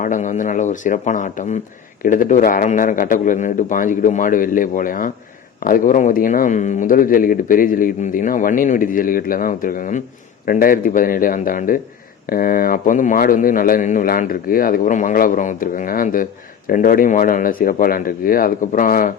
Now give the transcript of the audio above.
மாடு அங்கே வந்து நல்ல ஒரு சிறப்பான ஆட்டம். கிட்டத்தட்ட ஒரு அரை மணி நேரம் கட்டக்குள்ளே நின்றுட்டு பாஞ்சிக்கிட்டு மாடு வெளிலே போகலையாம். அதுக்கப்புறம் பார்த்தீங்கன்னா முதல் ஜல்லிக்கட்டு பெரிய ஜல்லிக்கட்டு பார்த்தீங்கன்னா வன்னியன் விடுதி ஜல்லிக்கட்டில் தான் கொடுத்துருக்காங்க 2017 அந்த ஆண்டு. அப்போ வந்து மாடு வந்து நல்லா நின்று விளாண்டுருக்கு. அதுக்கப்புறம் மங்களாபுரம் கொடுத்துருக்காங்க. அந்த ரெண்டு வாட்டியும் மாடு நல்லா சிறப்பாக விளாண்டுருக்கு. அதுக்கப்புறம்.